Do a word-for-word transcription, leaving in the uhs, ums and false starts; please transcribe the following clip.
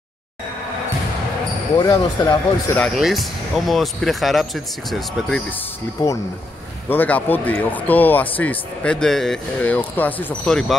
Μπορεί να τον στεναχώρησε ο Ηρακλής, όμως πήρε χαρά από τους ογδόντα έξι Sixers. Πετρίδης. Λοιπόν, δώδεκα πόντι, οκτώ assist, πέντε, οκτώ assist, οκτώ rebound.